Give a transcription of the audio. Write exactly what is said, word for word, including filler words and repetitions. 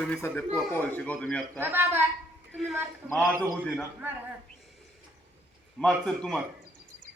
मी सध्या पो- पोहायला शिकवतो मी आता. बाबा, तुम्ही मार. माझं होते ना. मारा हा. मार, चल तू मार.